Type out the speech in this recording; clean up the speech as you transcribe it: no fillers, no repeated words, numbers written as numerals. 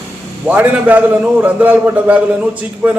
వాడిన బ్యాగులను, రంధ్రాలు పడ్డ బ్యాగులను, చీకిపోయిన